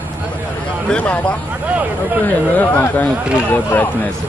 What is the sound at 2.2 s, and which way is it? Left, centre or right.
Speech, left.